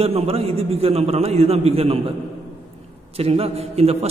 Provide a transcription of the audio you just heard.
நம்பரா இது பிக்கர் நம்பரானா இதுதான் பிக்கர் நம்பர். சரிங்களா? இந்த ஃபஸ்ட்.